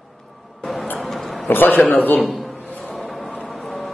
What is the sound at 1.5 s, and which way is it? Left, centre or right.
Speech, left.